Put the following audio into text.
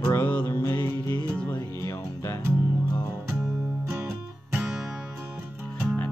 Brother made his way on down the hall.